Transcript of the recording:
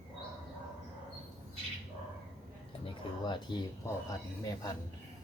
อันนี้คือว่าที่พ่อพันธุ์แม่พันธุ์